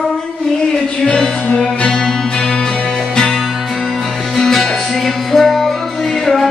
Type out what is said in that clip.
Calling me a drifter. I say you're probably right.